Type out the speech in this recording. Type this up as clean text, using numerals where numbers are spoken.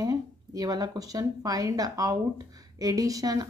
ये वाला question, find out addition.